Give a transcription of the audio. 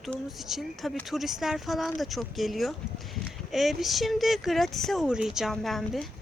Olduğumuz için tabii turistler falan da çok geliyor. Biz şimdi Gratis'e uğrayacağım ben bir.